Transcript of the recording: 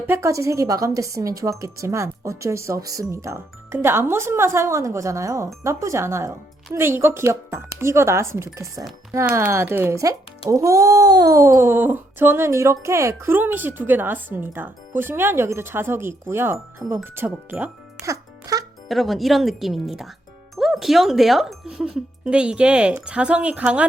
옆에까지 색이 마감됐으면 좋았겠지만 어쩔 수 없습니다. 근데 앞모습만 사용하는 거잖아요. 나쁘지 않아요. 근데 이거 귀엽다. 이거 나왔으면 좋겠어요. 하나, 둘, 셋. 오호! 저는 이렇게 그로밋이 두 개 나왔습니다. 보시면 여기도 자석이 있고요. 한번 붙여볼게요. 탁, 탁! 여러분, 이런 느낌입니다. 오, 귀여운데요? 근데 이게 자성이 강한